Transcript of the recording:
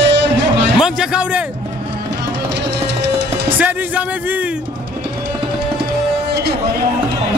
Ma ngi ca kaw de. C'est du jamais vu.